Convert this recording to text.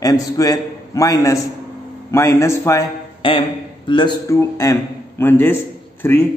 M square minus minus 5 m plus 2 m म्हणजेच three.